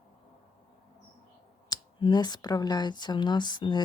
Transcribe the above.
Не справляється в нас, не.